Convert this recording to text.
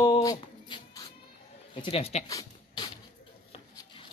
வச்சுட்டேன் வச்சுட்டேன்.